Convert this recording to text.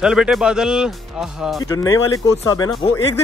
चल बेटे बादल। आहा, जो नए वाले कोच साहब है ना, वो एक दिन।